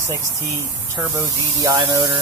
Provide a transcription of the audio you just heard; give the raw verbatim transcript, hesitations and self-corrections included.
X T turbo G D I motor.